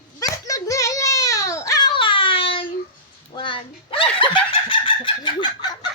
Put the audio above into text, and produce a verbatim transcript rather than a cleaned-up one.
Betlog na ilaw! Ah, one! One.